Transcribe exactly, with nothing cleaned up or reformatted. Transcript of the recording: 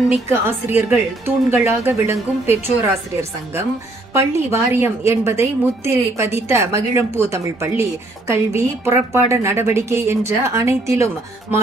மிக்க ஆசிரியர்கள் தூண்களாக விளங்கும் பெற்றோர் ஆசிரியர் சங்கம், பள்ளி வாரியம் என்பதை முத்திரை பதித்த மகிழம்பூ தமிழ் பள்ளி கல்வி, புறப்பாட நடவடிக்கை என்ற அனைத்திலும்.